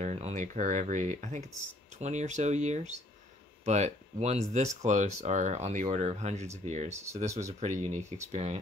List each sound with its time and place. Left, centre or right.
0.0 s speech: right